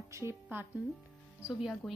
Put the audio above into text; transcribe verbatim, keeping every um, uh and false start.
Shape pattern. So we are going.